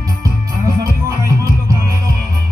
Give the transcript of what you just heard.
A nuestro amigo Raimundo Cabero.